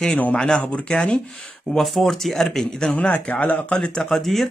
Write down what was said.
معناها بركاني، و40 40. إذا هناك على أقل التقادير.